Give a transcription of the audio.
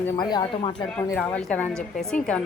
మళ్ళీ ఆటో మాట్లాడుకొని రావాలి కదా అని చెప్పేసి ఇంకా.